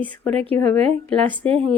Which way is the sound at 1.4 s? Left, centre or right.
Right.